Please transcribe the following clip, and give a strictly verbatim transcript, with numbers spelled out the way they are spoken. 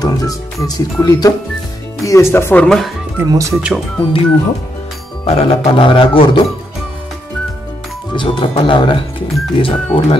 Entonces el circulito, y de esta forma hemos hecho un dibujo para la palabra gordo. Es otra palabra que empieza por la